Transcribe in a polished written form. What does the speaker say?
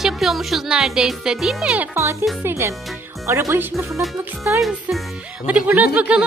Yapıyormuşuz neredeyse, değil mi Fatih Selim? Arabayı şimdi fırlatmak ister misin? Hadi fırlat bakalım.